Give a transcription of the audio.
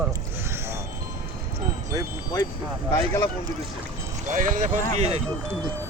ওই বাইকালা ফোন দিতেছে। বাইকালা ফোন দিয়ে।